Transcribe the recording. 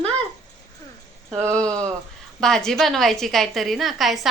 हो, भाजी बनवायची काहीतरी ना काय.